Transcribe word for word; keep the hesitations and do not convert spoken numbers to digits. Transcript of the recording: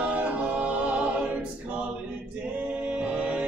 Hearts, call it a day.